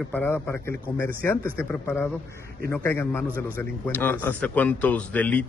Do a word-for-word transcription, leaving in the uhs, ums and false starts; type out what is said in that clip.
Preparada para que el comerciante esté preparado y no caiga en manos de los delincuentes. ¿Hasta cuántos delitos?